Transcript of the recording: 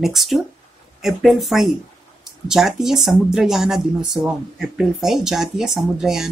Next April 5 జాతీయ సముద్రయాన దినోత్సవం. April 5 జాతీయ సముద్రయాన